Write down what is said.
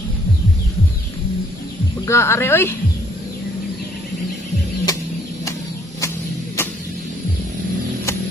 Baga are oy.